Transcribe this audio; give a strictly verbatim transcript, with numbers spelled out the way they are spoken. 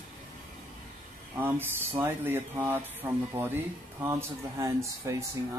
Arms slightly apart from the body, palms of the hands facing up.